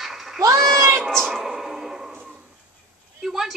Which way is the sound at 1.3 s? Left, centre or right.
Centre.